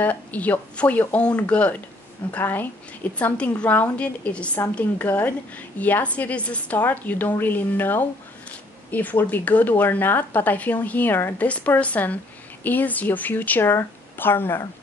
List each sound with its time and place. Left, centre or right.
0.0 s a woman's voice: centre
11.4 s a woman's voice: centre